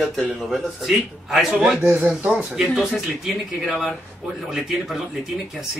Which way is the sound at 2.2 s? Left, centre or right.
Right.